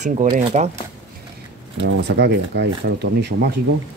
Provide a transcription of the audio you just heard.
5 grains acá. Vamos acá, que acá están los tornillos mágicos.